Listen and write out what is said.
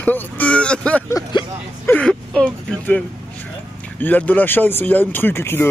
Oh putain. Il a de la chance, il y a un truc qui le...